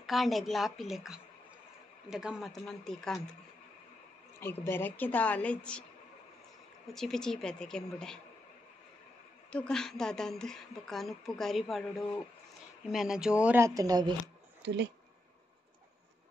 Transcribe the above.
ಕಾಂಡೆಗ್ಲ ಆಪಿಲೆಕ ಇಂದ ಗಮ್ಮತ್ತು ಮಂತಿ ಕಾಂದು. ಈಗ ಬೆರಕೆ ದಾಲ ಇಜ್ಜಿ, ಚೀಪೆ ಚೀಪೆ ಅತೆ ಕೆಂಬುಡೆ. ತೂಕ ದಾದಂದು ಬೊಕ್ಕ ನುಪ್ಪು ಗರಿ ಪಾಡೋಡು. ಇಮೆನ ಜೋರಾತುಂಡವೆ ತುಲೆ.